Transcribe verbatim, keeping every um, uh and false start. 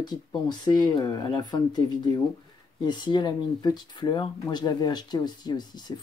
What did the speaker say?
Petite pensée à la fin de tes vidéos. Et si elle a mis une petite fleur, moi je l'avais acheté aussi, aussi ces